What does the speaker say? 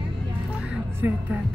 C'est.